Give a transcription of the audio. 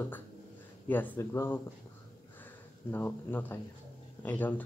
Look, yes, the glove. No, not I. I don't.